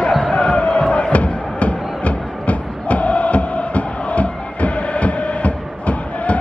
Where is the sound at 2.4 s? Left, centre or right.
Left.